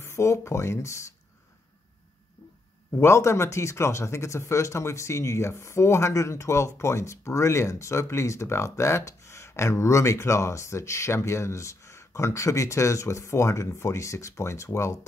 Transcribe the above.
4 points. Well done, Matisse Klaas. I think it's the first time we've seen you here. 412 points. Brilliant. So pleased about that. And Rumi Klaas, the champions contributors with 446 points. Well